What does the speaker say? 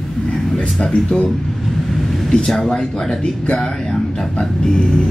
Ya, oleh sebab itu di Jawa itu ada tiga yang dapat di.